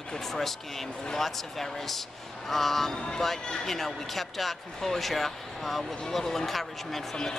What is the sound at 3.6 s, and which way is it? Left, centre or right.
A man's voice, centre.